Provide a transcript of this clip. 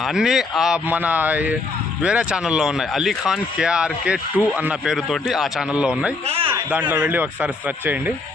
అన్నీ మన వేరే ఛానల్లో ఉన్నాయి. అలీ ఖాన్ KRK 2 అన్న పేరుతోటి ఆ ఛానల్లో ఉన్నాయి. దాంట్లో వెళ్ళి ఒకసారి సెర్చ్ చేయండి.